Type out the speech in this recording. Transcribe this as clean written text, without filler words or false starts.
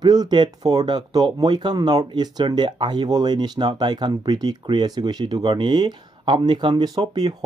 April date 4 tak to moi khan North Eastern te ahibole nishina tai khan predict kuri ase koise. Etu karne apni khan bi sob bi.